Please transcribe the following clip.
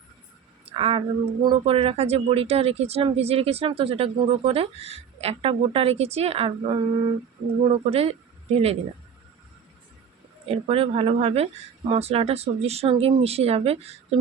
আর গুঁড়ো করে রাখা যে বড়িটা রেখেছিলাম, ভেজে রেখেছিলাম, তো সেটা গুঁড়ো করে একটা গোটা রেখেছি আর গুঁড়ো করে ঢেলে দিলাম। এরপরে ভালোভাবে মশলাটা সবজির সঙ্গে মিশে যাবে। তো।